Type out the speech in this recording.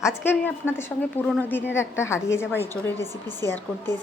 আজকে আমি আপনাদের সঙ্গে পুরোনো দিনের একটা হারিয়ে যাওয়া এঁচোড়ের রেসিপি শেয়ার করতে।